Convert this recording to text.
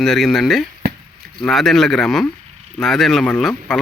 జరిగిందండి. నాదెండ్ల గ్రామం, నాదెండ్ల మండలం,